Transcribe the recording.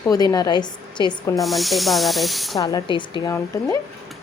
పుదీనా రైస్ చేసుకున్నామంటే బాగా రైస్ చాలా టేస్టీగా ఉంటుంది.